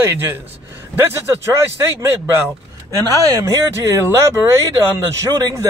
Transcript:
Ages. This is the Tri-State Mid-Bout, and I am here to elaborate on the shootings.